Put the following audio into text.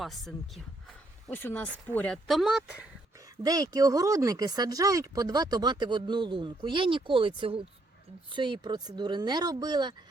Пасинків. Ось у нас поряд томат. Деякі огородники саджають по два томати в одну лунку. Я ніколи цієї процедури не робила.